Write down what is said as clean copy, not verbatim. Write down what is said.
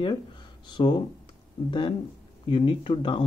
So then you need to